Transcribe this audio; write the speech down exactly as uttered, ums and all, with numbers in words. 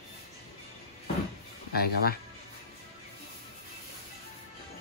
Đây các bác.